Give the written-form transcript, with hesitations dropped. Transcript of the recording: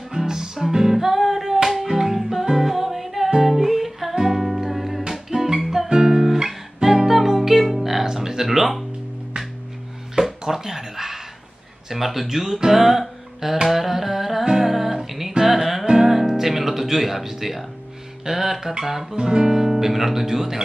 Rasa ada yang berbeda di antara kita dan tak mungkin. Nah, sampai situ dulu. Chordnya adalah C minor 7 ta ini C minor 7 ya, habis itu ya. Berkata B minor 7 tinggal.